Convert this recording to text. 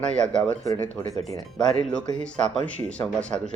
या गावात फिरणे थोडे कठीण आहे. बाहेरील लोकही सापांशी संवाद साधू.